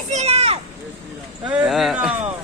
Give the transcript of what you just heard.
હા.